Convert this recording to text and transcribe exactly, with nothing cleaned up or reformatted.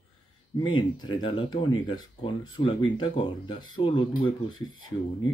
mentre dalla tonica sulla quinta corda solo due posizioni.